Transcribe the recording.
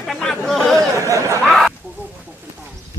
กันมากเลย